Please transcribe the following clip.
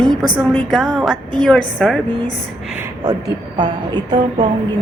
Pusong Ligaw at your service. O di pa, ito po ang